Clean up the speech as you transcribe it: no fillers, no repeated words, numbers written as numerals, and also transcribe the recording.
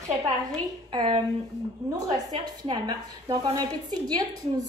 Préparer nos recettes finalement. Donc, on a un petit guide qui nous